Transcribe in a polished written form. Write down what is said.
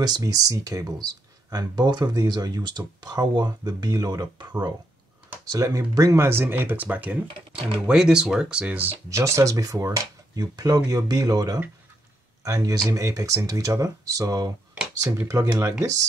USB-C cables, and both of these are used to power the Beloader Pro. So let me bring my XIM Apex back in, and the way this works is just as before, you plug your Beloader and your XIM Apex into each other. So simply plug in like this.